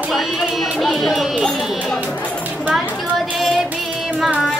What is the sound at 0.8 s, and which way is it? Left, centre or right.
Music, centre.